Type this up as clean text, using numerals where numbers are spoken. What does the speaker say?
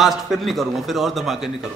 Last फिर नहीं करूंगा, फिर और धमाके नहीं करूंगा।